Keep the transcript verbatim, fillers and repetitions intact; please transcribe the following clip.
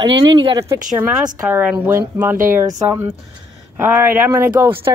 And then you got to fix your mom's car on Monday or something. All right, I'm going to go start.